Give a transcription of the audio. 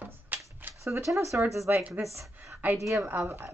So the Ten of Swords is like this idea of